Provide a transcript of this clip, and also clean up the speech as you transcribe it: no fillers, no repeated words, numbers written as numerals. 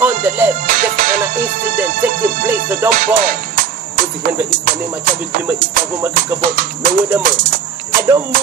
On the left, just an incident taking place, so don't ball. Pussy Henry is my name, I travel Blima is my home, I don't move.